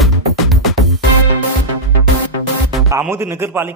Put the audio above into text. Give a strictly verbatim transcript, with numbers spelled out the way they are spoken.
આમોદ નગરપાલિકા.